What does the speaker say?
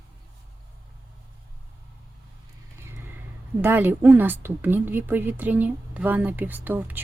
Далі у наступні дві повітряні 2 напівстовпчика.